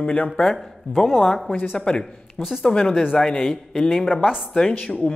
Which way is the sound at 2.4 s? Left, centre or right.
Centre.